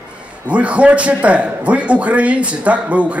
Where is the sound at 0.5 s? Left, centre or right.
Right.